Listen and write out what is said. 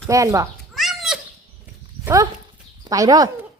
แม่นบ่ เออ ไปเด้อ